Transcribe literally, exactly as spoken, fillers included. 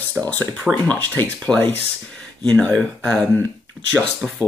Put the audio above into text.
Star. So it pretty much takes place, you know, um, just before.